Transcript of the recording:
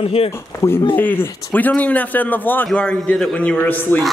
Here. We made it. We don't even have to end the vlog. You already did it when you were asleep.